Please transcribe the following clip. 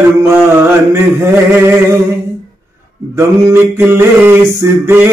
अरमान है, दम निकले इस।